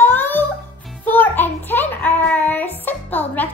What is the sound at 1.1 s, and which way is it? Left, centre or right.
Child singing, left.